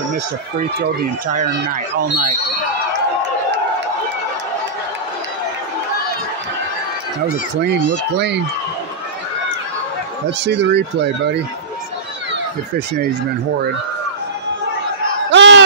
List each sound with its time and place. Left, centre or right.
0.7 s speech: right
10.4 s speech: right
15.3 s a sound: right